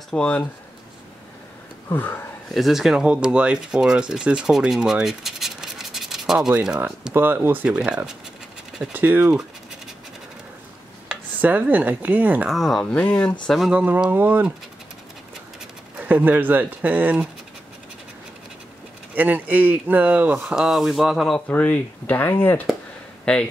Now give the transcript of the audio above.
One. Whew. Is this gonna hold the life for us? Is this holding life? Probably not, but we'll see what we have. A 2. 7 again. Oh man, 7's on the wrong one. And there's that 10. And an 8. No. Oh, we lost on all 3. Dang it. Hey,